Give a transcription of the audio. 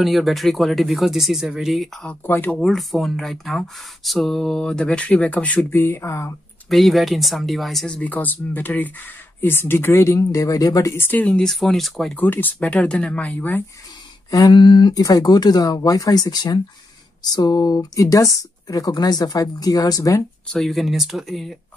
On your battery quality, because this is a very quite old phone right now, so the battery backup should be very bad in some devices because battery is degrading day by day, but still in this phone it's quite good. It's better than MIUI. And if I go to the Wi-Fi section, so it does recognize the 5 gigahertz band, so you can install.